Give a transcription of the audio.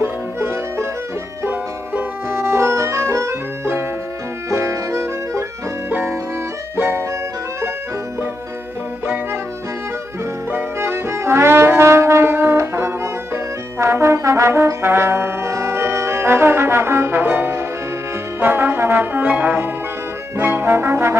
(no speech)